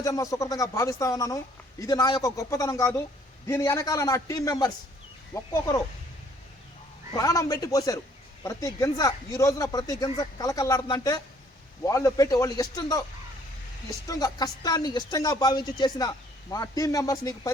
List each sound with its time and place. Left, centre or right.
0.0 s speech: centre
7.1 s speech: centre
14.1 s speech: centre